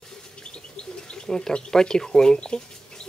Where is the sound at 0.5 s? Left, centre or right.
Left.